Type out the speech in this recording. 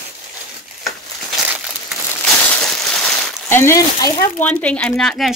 And then I have one thing I'm not going to